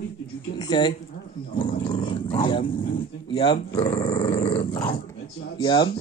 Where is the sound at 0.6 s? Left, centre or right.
Centre.